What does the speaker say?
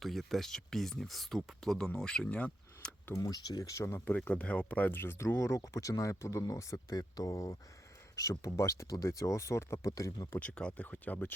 То є те, що пізній вступ плодоношення, тому що якщо, наприклад, Геопрайд вже з другого року починає плодоносити, то щоб побачити плоди цього сорта, потрібно почекати хоча б.